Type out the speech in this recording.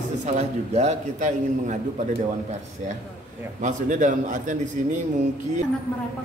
Salah juga kita ingin mengadu pada Dewan Pers ya. Maksudnya dalam artian di sini mungkin sangat merepotkan.